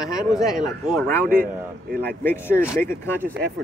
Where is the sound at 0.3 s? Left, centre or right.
Centre.